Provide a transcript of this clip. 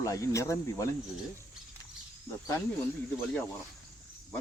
ஆகி நிரம்பி வழிஞ்சு இந்த தண்ணி வந்து இது வழியாக வரும்.